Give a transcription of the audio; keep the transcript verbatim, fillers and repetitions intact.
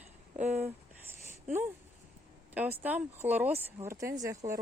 Е, ну, а ось там хлороз, гортензія хлороз.